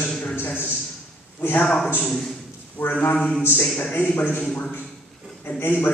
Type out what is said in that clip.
Here in Texas, we have opportunity. We're a non-union state that anybody can work and anybody.